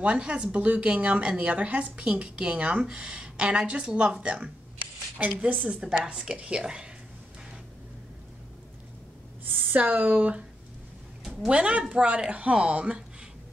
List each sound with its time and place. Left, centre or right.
0.0 s speech: right
5.4 s speech: right
5.7 s speech: right
9.8 s speech: right
11.4 s speech: right